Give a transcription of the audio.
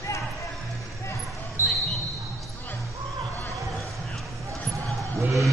William.